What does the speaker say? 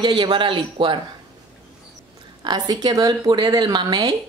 Voy a llevar a licuar. Así quedó el puré del mamey.